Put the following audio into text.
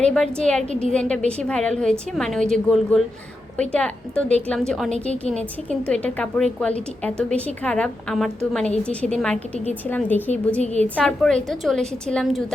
এবার যে আর কি ডিজাইনটা বেশি ভাইরাল হয়েছে, মানে ওই যে গোল গোল, ওইটা তো দেখলাম যে অনেকেই কিনেছে, কিন্তু এটার কাপড়ের কোয়ালিটি এত বেশি খারাপ, আমার তো মানে এই যে সেদিন মার্কেটে গিয়েছিলাম দেখেই বুঝে গিয়েছি। তারপরে তো চলে এসেছিলাম জুতা।